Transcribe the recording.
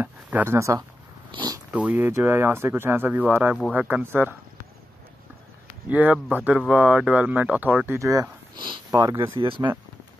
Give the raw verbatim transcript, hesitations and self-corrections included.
घर जैसा। तो ये जो है यहाँ से कुछ ऐसा व्यू आ रहा है, वो है कंसर। ये है भद्रवाह डेवलपमेंट अथॉरिटी जो है, पार्क जैसी है इसमें।